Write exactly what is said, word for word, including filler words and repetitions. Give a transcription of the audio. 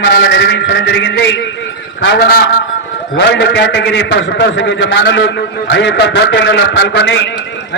నిర్వహించడం జరిగింది. కావున వరల్డ్ కేటగిరీ పశుపోషక యజమానులు ఆ యొక్క పోటీలలో పాల్గొని.